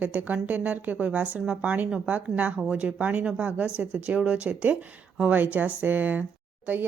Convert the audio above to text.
કે તે કન્ટેનર કે કોઈ વાસણમાં પાણીનો ભાગ ના હોવો જોઈએ. પાણીનો ભાગ હશે તો ચેવડો છે તે હવાઈ જશે. તૈયાર.